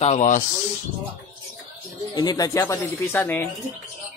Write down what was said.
Bos. Ini pleci apa dipisah nih?